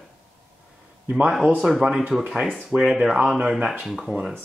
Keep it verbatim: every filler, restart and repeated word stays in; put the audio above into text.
You might also run into a case where there are no matching corners.